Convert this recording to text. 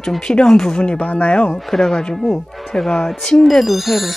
좀 필요한 부분이 많아요. 그래가지고 제가 침대도 새로